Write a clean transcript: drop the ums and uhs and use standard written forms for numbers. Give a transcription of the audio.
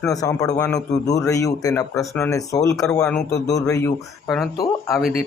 સાંભળવાનું તો દૂર રહ્યું, તેના પ્રશ્નને સોલ્વ કરવાનું તો દૂર રહ્યું, પરંતુ આવી રીતે.